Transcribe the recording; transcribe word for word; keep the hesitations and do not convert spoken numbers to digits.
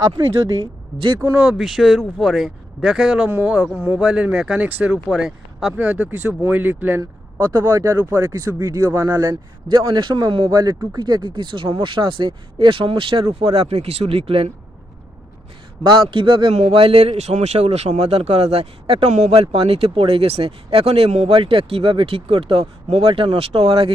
আপনি যদি যে কোনো বিষয়ের উপরে দেখা গেল মোবাইলের মেকানিক্সের উপরে আপনি হয়তো কিছু বই লিখলেন অথবা ওইটার উপরে কিছু ভিডিও বানালেন, যে অনেক সময় মোবাইলে টুকিটাকি কিছু সমস্যা আছে, এ সমস্যার উপরে আপনি কিছু লিখলেন, বা কিভাবে মোবাইলের সমস্যাগুলো সমাধান করা যায়। একটা মোবাইল পানিতে পড়ে গেছে, এখন এই মোবাইলটা কিভাবে ঠিক করতে হয়, মোবাইলটা নষ্ট হওয়ার আগে।